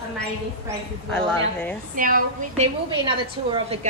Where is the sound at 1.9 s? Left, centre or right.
Right.